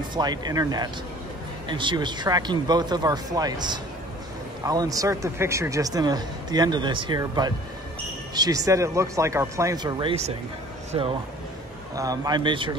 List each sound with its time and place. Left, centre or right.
0.1 s speech: centre